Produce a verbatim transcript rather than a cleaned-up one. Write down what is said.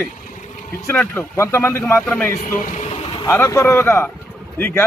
ఇచ్చినట్లు కొంతమందికి మాత్రమే ఇస్తూ అరకొరగా ఈ గ్యాస్.